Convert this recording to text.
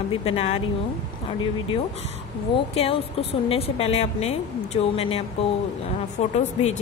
अभी बना रही हूँ ऑडियो वीडियो, वो क्या है उसको सुनने से पहले अपने जो मैंने आपको फ़ोटोज़ भेजी।